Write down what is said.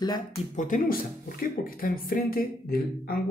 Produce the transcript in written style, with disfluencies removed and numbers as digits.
La hipotenusa. ¿Por qué? Porque está enfrente del ángulo.